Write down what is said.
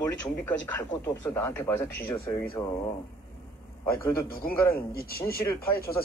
멀리 좀비까지 갈 곳도 없어. 나한테 맞아 뒤졌어 여기서. 아니 그래도 누군가는 이 진실을 파헤쳐서.